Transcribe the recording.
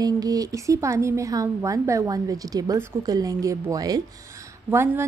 इसी पानी में हम one by one vegetables को कर लेंगे बॉयल। वन।